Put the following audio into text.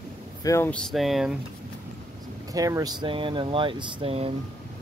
Film stand, camera stand, and light stand.